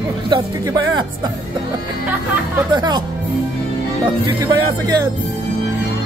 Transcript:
That's kicking my ass. What the hell? That's kicking my ass again.